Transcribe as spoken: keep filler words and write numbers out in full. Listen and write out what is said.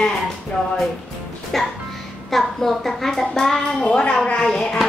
Rồi. Tập tập một, tập hai, tập ba. Ủa đâu ra vậy? À,